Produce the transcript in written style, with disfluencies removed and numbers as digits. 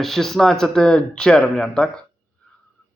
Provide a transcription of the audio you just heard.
16 червня, так?